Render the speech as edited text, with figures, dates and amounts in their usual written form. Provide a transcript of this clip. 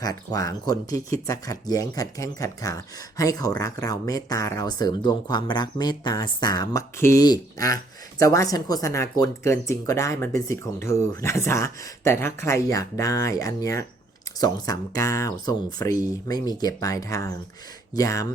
ขัดขวางคนที่คิดจะขัดแย้งขัดแข้งขัดขา ให้เขารักเราเมตตาเราเสริมดวงความรักเมตตาสามัคคีอ่ะจะว่าฉันโฆษณาเกินจริงก็ได้มันเป็นสิทธิ์ของเธอนะจ๊ะแต่ถ้าใครอยากได้อันเนี้ย239ส่งฟรีไม่มีเก็บปลายทาง ย้ำ